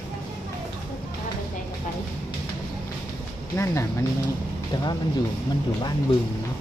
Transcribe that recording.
ป้าไปใจจะไป นั่นน่ะมันมีแต่ว่ามันอยู่บ้านบึงเนาะ